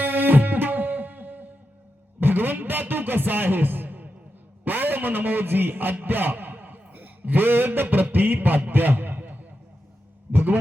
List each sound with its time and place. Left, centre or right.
0.0 s music: right
2.2 s a man's voice: right
10.3 s a sound: right